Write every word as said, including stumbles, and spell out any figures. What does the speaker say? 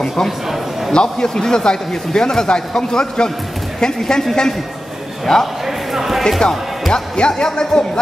Komm, komm. Lauf hier von dieser Seite, hier von der anderen Seite. Komm zurück, John. Kämpfen, kämpfen, kämpfen. Ja. Takedown. Ja, ja, ja, bleib oben.